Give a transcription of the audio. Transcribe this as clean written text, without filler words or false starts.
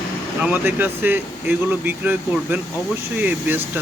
আমাদের কাছে এগুলো বিক্রয় করবেন, অবশ্যই এই বেসটা।